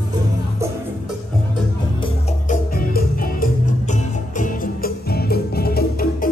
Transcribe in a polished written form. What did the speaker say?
(no speech)